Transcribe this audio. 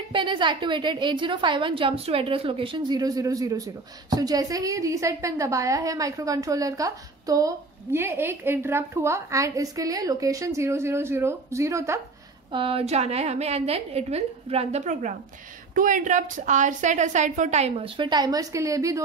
Pin is activated, 8051 jumps to address location 0000. So जैसे ही reset pin दबाया है microcontroller का, तो ये एक इंटरप्ट हुआ एंड इसके लिए लोकेशन 0000 तक जाना है हमें and then it will run the program. Two interrupts are set aside for timers. फिर टाइमर्स के लिए भी दो।